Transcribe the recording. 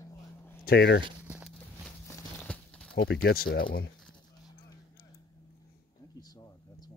Tater. Hope he gets to that one. I think he saw it. That's why.